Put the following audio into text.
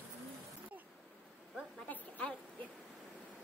Oh, mata. Ayo.